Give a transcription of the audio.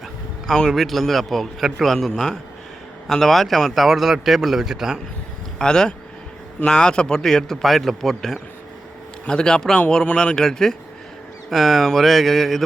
அவங்க வீட்டிலேருந்து அப்போது கட்டு வந்திருந்தான். அந்த வாட்ச் அவன் தவறுதலாக டேபிளில் வச்சுட்டான். அதை நான் ஆசைப்பட்டு எடுத்து பாக்கெட்டில் போட்டேன். அதுக்கப்புறம் ஒரு மணி நேரம் கழித்து ஒரே இது.